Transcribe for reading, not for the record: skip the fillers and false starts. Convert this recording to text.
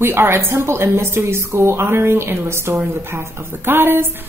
We are a temple and mystery school honoring and restoring the path of the goddess.